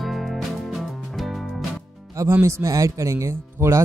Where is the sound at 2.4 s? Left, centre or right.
Right.